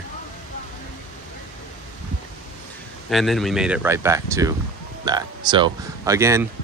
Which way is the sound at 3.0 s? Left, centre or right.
Centre.